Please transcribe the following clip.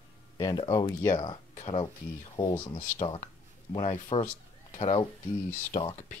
And oh yeah, cut out the holes in the stock. When I first cut out the stock